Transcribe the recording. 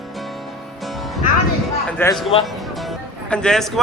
અને જયેશ કુમાર.